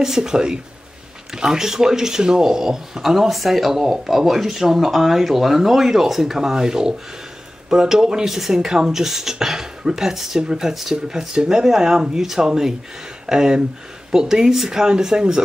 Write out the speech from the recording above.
Basically, I just wanted you to know, I know I say it a lot, but I wanted you to know I'm not idle, and I know you don't think I'm idle, but I don't want you to think I'm just repetitive, repetitive, repetitive. Maybe I am, you tell me. But these are the kind of things that